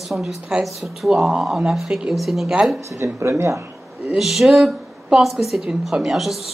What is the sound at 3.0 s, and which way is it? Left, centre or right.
Speech, right.